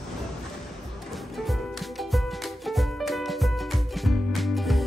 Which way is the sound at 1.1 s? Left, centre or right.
Centre.